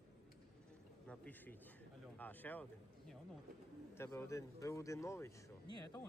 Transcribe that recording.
Напишіть. Алло. А, ще один? Не, ну, У тебе один, ви один новий, що? Не, это он.